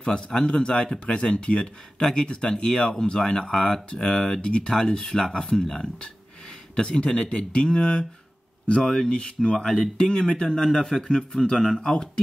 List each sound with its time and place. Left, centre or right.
0.0 s speech: centre